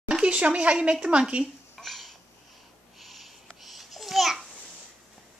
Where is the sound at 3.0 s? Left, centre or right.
Centre.